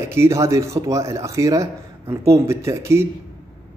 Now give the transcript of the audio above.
تأكيد، هذه الخطوة الأخيرة نقوم بالتأكيد.